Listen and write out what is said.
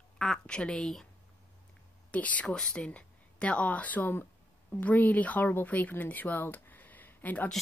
Actually disgusting. There are some really horrible people in this world, and I just